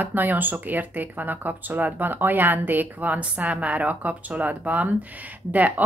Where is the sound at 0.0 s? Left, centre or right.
Right.